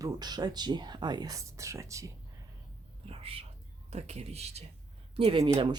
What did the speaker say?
Był trzeci, a jest trzeci. Proszę, takie liście. Nie wiem, ile musi.